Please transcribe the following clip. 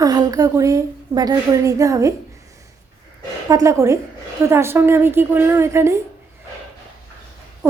হালকা করে ব্যাটার করে নিতে হবে, পাতলা করে। তো তার সঙ্গে আমি কি করলাম, এখানে।